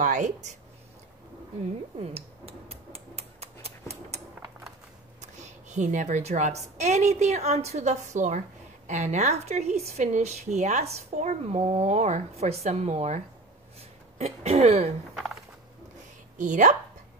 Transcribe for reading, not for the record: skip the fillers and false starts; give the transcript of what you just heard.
Bite. He never drops anything onto the floor, and after he's finished, he asks for more, for some more. Eat up.